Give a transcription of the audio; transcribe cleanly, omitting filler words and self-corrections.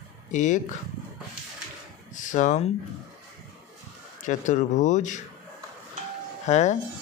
एक सम चतुर्भुज है।